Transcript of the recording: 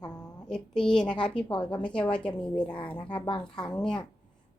FC นะคะ พี่พลอยก็ไม่ใช่ว่าจะมีเวลานะคะ บางครั้งเนี่ย